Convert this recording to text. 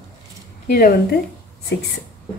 கீழே வந்து 6.